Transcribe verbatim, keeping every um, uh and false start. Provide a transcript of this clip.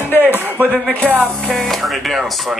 Day, but then the cop came. Turn it down, Sonny.